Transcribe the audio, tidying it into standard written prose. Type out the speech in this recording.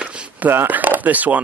That this one.